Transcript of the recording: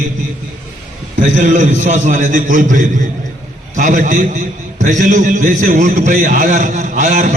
ప్రజల్లో విశ్వాసం అనేది కోల్పోయింది. కాబట్టి ప్రజలు వేసే ఓటుపై ఆధారపడి.